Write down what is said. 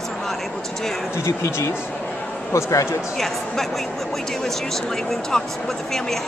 Are not able to do. Do you do PGs? Postgraduates? Yes, but what we do is usually we talk with the family.